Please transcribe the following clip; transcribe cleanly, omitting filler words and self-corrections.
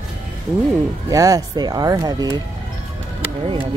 Ooh, yes, they are heavy. Very heavy.